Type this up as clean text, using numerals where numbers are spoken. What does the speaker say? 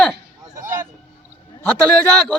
হাততালি হয়ে যাক।